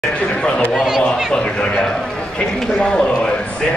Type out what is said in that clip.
In front of the Wawa Thunder Dugout. Katie Bialo and Sam.